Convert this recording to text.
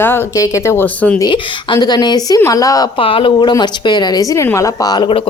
Cake అయితే వస్తుంది. అందుకనేసి మళ్ళీ పాలు కూడా మర్చిపోయాను అనేసి నేను మళ్ళీ పాలు కూడా.